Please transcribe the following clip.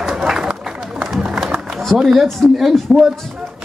So, die letzten Endspurt.